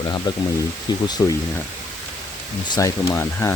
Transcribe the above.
นะครับ แล้วก็มีคิคุซุยนะฮะ ไซส์ประมาณ